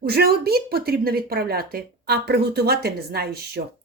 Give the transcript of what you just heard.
Уже обід потрібно відправляти, а приготувати не знаю що.